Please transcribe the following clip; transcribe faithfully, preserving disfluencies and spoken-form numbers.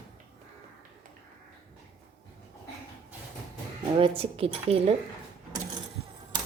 వచ్చి కిటికీలు.